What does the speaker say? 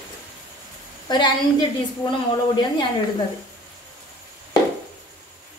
ഒരു 5 ടീസ്പൂണ് മുളക് പൊടിയാണ് ഞാൻ ഇടുന്നത്.